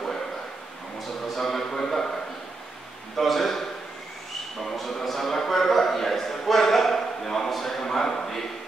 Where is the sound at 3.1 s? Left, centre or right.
Centre.